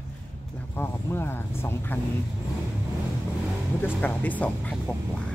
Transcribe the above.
แล้วก็เมื่อ 2,000 พุทธศักราชที่ 2,000 กว่า